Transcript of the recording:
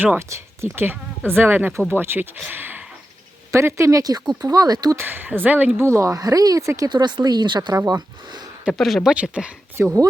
Тільки зелене побачать. Перед тим, як їх купували, тут зелень була, грицики тут росли, інша трава. Тепер же, бачите, цього.